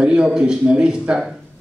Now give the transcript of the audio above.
Kirchnerista.